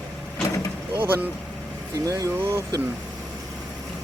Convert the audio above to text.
โอ้เพิ่น ฝีมืออยู่ขึ้น